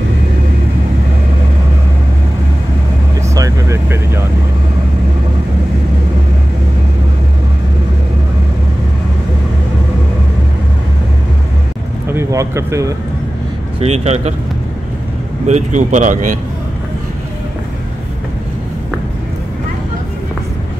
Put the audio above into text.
इस साइड में भी एक फेरी जा रही है। अभी वॉक करते हुए सीढ़ियाँ चढ़कर ब्रिज के ऊपर आ गए हैं।